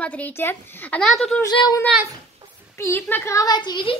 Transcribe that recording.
Смотрите, она тут уже у нас спит на кровати, видите?